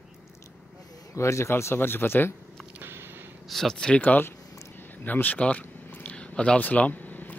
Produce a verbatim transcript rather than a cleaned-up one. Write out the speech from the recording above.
वाहिगुरू जी खालसा, वाहिगुरू जी फतेह। सत श्री अकाल, नमस्कार, आदाब, सलाम।